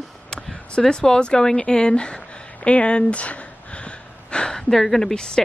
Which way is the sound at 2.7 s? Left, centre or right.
Left.